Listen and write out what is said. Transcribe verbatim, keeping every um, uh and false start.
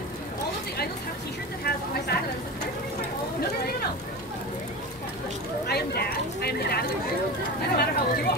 All of the idols have t-shirts that has on the back. No, no, no, no, no. I am dad. I am the dad of the group. No matter how old you are.